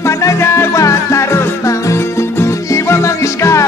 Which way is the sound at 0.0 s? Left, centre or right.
Left.